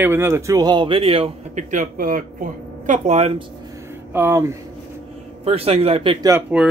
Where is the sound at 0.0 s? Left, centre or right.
Centre; by 3.4 s right.